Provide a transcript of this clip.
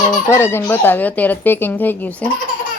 ઘરે જઈને બતાવે, અત્યારે પેકિંગ થઈ ગયું છે.